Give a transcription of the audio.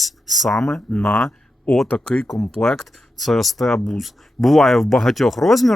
Саме на отакий комплект CST Abus. Буває в багатьох розмірах.